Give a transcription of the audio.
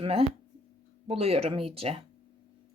Buluyorum iyice.